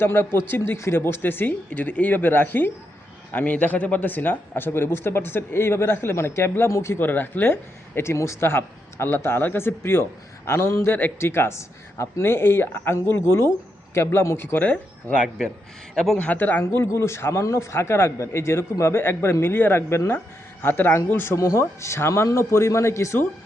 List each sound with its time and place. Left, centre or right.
0.0 s speech: left
7.0 s speech: left
14.6 s speech: left
16.1 s speech: left
16.6 s speech: left
21.3 s a man's voice: left